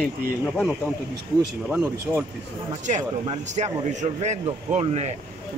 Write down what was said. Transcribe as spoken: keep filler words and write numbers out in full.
Non vanno tanto discussi, ma vanno risolti. Ma certo, ma li stiamo risolvendo con,